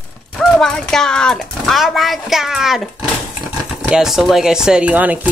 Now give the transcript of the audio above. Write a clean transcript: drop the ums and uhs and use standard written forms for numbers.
Oh my god! Oh my god! Yeah, so like I said, Ionrach